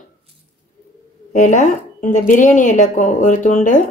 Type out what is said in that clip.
இலை, இந்த பிரியாணி இலை ஒரு துண்டு.